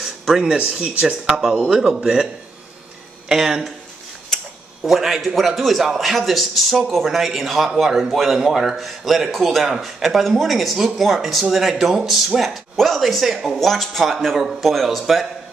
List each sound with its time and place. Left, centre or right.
0.0 s a sound: centre
0.6 s speech: right
3.3 s speech: centre
4.8 s a man's voice: centre